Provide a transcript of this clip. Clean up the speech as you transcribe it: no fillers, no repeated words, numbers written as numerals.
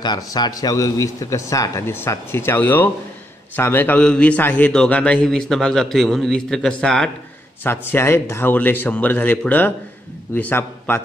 60चे अवयव 20 त्रिक 60 आणि 700चे अवयव सामायिक अवयव 20 आहे, दोघांनाही 20 न भाग जातोय म्हणून 20 त्रिक 60, 700 आहे, 10 उरले 100 झाले. पुढं 20 5.